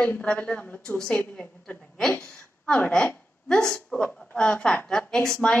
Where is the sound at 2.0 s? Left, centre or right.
Centre.